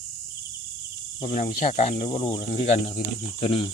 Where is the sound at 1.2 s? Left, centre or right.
Left.